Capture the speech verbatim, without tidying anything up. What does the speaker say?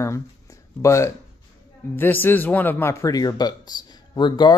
But this is one of my prettier boats. Regardless.